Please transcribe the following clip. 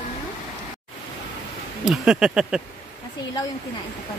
Masilaw yung kinain ko.